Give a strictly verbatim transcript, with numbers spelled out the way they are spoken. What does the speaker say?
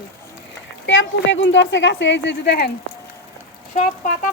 টেম্পু বেগুন ধরছে গাছে, এই যে দেখেন সব পাতা।